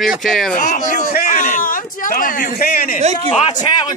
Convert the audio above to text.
Buchanan. Don Buchanan. Oh, I'm jealous. Don Buchanan. Thank you. I challenge.